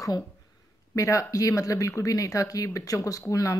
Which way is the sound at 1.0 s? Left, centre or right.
Left.